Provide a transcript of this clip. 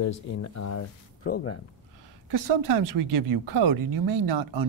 In our program. Because sometimes we give you code and you may not